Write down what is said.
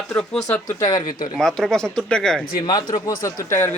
মাত্র 75 টাকার ভিতরে। মাত্র 75 টাকায়? জি, মাত্র 75 টাকার।